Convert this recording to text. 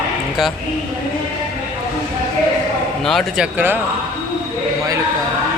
ఇంకా నాటు చక్కెర మైలు.